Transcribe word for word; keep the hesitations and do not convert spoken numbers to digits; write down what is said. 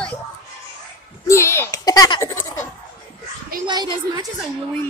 Yeah. It weighed as much as a woolly.